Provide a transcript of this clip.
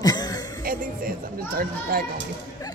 And he said something to turn his back on him.